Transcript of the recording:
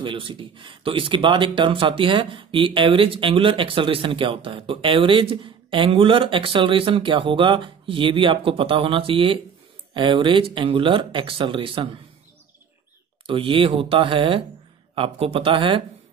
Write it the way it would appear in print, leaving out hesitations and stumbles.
Velocity. तो इसके बाद एक टर्म्स आती है कि average angular acceleration क्या होता है। तो average angular acceleration क्या होगा ये भी आपको पता होना चाहिए। Average angular acceleration तो ये होता है, आपको पता है।